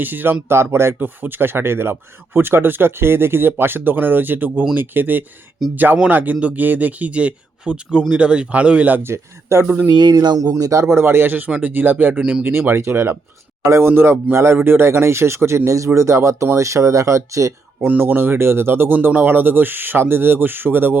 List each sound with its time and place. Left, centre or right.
0.0 s speech: right
0.4 s speech: right
0.9 s speech: right
9.0 s speech: right
10.5 s speech: right
12.2 s speech: right
12.5 s speech: right
12.7 s a man's voice: right
17.7 s speech: right
18.0 s speech: right